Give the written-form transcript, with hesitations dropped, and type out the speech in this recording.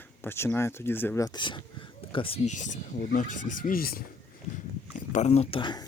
Починає тоді з'являтися така свіжість. Водночас і свіжість, і парнота.